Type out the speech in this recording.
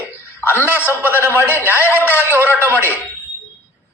ಅನ್ನ ಸಂಪಾದನೆ ಮಾಡಿ, ನ್ಯಾಯಬದ್ಧವಾಗಿ ಹೋರಾಟ ಮಾಡಿ.